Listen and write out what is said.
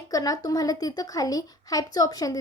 करणार, तुम्हाला तिथं खाली हाईपचं ऑप्शन.